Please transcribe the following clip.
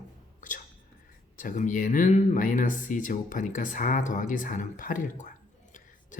그쵸? 자, 그럼 얘는 마이너스 2 제곱하니까 4 더하기 4는 8일 거야. 자,